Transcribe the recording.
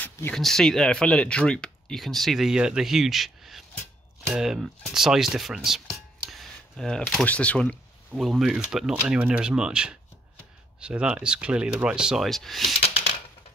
You can see there, if I let it droop, you can see the huge size difference. Of course, this one will move, but not anywhere near as much. So that is clearly the right size.